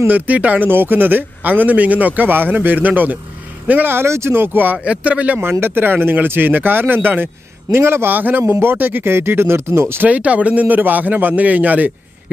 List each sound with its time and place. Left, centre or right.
0.1 s a man's voice: right
0.7 s a man's voice: right
3.9 s a man's voice: right
4.8 s speech: right
5.4 s a man's voice: right
7.7 s a man's voice: right
8.1 s a man's voice: right
10.0 s a man's voice: right